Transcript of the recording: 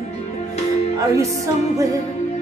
Are you somewhere?